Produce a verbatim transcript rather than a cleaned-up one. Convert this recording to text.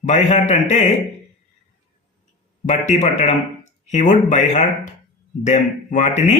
By heart అంటే బట్టి పట్టడం. He would by heart them. వాటిని.